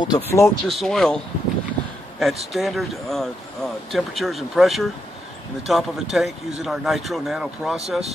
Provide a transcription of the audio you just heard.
To float this oil at standard temperatures and pressure in the top of a tank using our NitroNano process.